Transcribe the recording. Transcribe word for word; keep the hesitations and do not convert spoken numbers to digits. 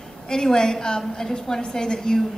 Anyway, um, I just want to say that you.